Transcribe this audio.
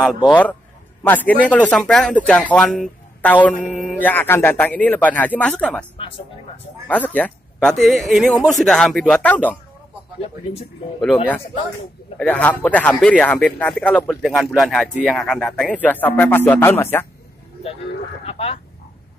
Malbor. Mas, ini kalau sampean untuk jangkauan tahun yang akan datang ini Lebaran Haji masuk nggak, Mas? Masuk, ini masuk. Masuk ya. Berarti ini umur sudah hampir 2 tahun dong? Ya, belum sih, belum. Belum ya. Udah hampir ya, hampir. Nanti kalau dengan bulan haji yang akan datang ini sudah sampai pas 2 tahun, Mas ya. Jadi apa?